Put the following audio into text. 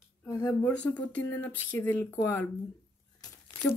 Θα μπορούσα να πω ότι είναι ένα ψυχεδελικό άλμπουμ. Πιο